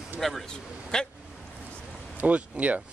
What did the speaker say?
Whatever it is. Okay? Well, yeah.